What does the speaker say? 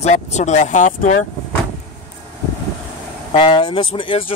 Up sort of the half door. And this one is just